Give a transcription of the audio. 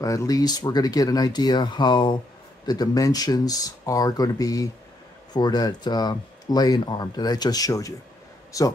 But at least we're going to get an idea how the dimensions are going to be for that laying arm that I just showed you. So.